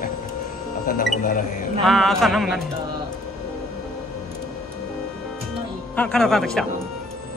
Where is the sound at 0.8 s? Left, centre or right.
Left.